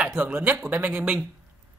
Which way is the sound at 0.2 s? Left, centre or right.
Right.